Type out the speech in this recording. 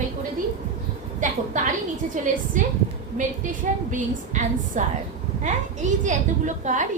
করে দিই। দেখো, তারই নিচে চলে এসছে meditation brings answer. হ্যাঁ, এই যে এতগুলো কার্ড।